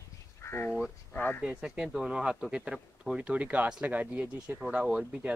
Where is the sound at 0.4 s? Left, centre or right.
Left.